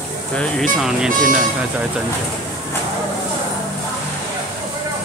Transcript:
所以渔场年轻人开始在增加。